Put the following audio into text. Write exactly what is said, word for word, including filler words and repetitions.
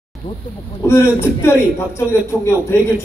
오늘은 특별히 박정희 대통령 백 일.